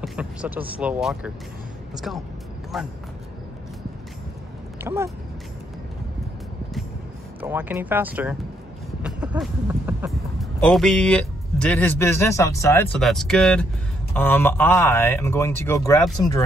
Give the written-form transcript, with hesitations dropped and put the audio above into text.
You're such a slow walker. Let's go. Come on. Come on. Don't walk any faster. Obi did his business outside, so that's good. I am going to go grab some drinks.